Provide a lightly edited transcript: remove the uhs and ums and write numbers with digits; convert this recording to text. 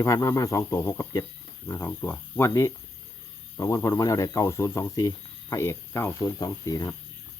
ที่ผ่านมามาสองตัว6กับ7มาสองตัวงวดนี้ ประมวลผลมาแล้วได้9024พระเอก9024นะครับ